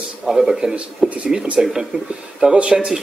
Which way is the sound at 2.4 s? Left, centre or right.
Right.